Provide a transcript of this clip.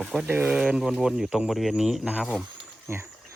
ผมก็เดินวนๆอยู่ตรงบริเวณนี้นะครับผมเนี่ย